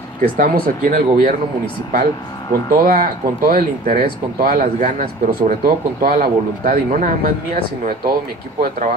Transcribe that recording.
Que estamos aquí en el gobierno municipal con todo el interés, con todas las ganas, pero sobre todo con toda la voluntad, y no nada más mía, sino de todo mi equipo de trabajo.